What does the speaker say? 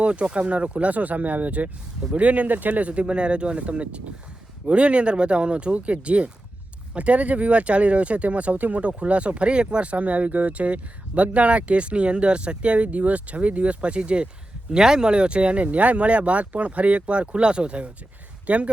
ચોંકાવનારો ખુલાસો સામે આવ્યો છે. તો વિડીયોની અંદર છેલ્લે સુધી બન્યા રહેજો અને તમને વિડીયોની અંદર બતાવવાનો છું કે જે અત્યારે જે વિવાદ ચાલી રહ્યો છે તેમાં સૌથી મોટો ખુલાસો ફરી એકવાર સામે આવી ગયો છે. બગદાણા કેસની અંદર 27 દિવસ 26 દિવસ પછી જે ન્યાય મળ્યો છે અને ન્યાય મળ્યા બાદ પણ ફરી એકવાર ખુલાસો થયો છે. કેમ કે